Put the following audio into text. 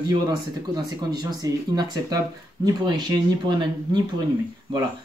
Vivre dans ces conditions, c'est inacceptable, ni pour un chien, ni pour un humain. Voilà.